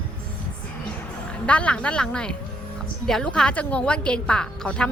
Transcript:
ด้านหลังด้านหลังหน่อย เดี๋ยวลูกค้าจะงงว่ากางเกงป่าเขาทำ